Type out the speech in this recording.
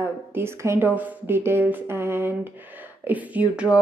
These kind of details, and if you draw